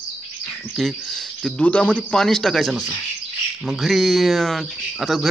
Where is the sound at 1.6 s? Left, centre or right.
Left.